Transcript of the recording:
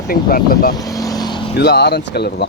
பிளான்ட்ல தான். இதில் orange colour தான்.